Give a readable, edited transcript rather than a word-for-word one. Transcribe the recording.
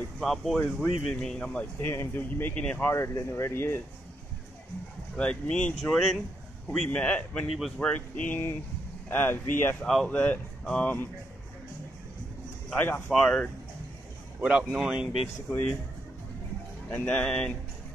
My boy is leaving me, and I'm like, damn, dude, you're making it harder than it already is. Like, me and Jordan, we met when he was working at VF Outlet. I got fired without knowing, basically. And then